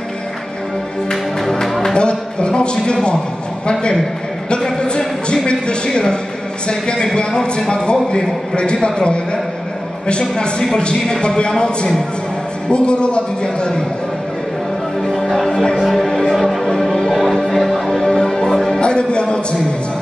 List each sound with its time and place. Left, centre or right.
1.4 s music: centre
2.0 s a sound: left
2.8 s speech: left
4.8 s speech: left
10.8 s speech: left
15.9 s music: centre
18.1 s music: left
18.8 s music: left